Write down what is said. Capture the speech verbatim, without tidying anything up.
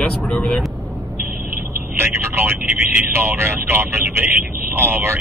Desperate over there. Thank you for calling T P C Sawgrass Golf Reservations. All of our